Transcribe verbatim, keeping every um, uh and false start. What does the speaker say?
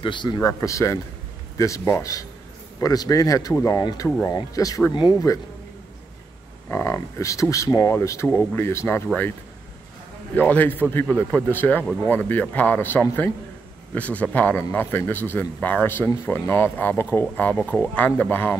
This doesn't represent this bus. But it's been here too long, too wrong. Just remove it. Um, it's too small, it's too ugly, it's not right. Y'all hateful people that put this here would want to be a part of something. This is a part of nothing. This is embarrassing for North Abaco, Abaco, and the Bahamas.